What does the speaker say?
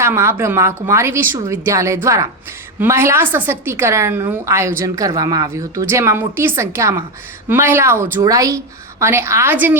બ્રહ્માકુમારી વિશ્વવિદ્યાલય દ્વારા મહિલા સશક્તિકરણનું આયોજન કરવામાં આવ્યું હતું, જેમાં મોટી સંખ્યામાં મહિલાઓ જોડાઈ અને આજની.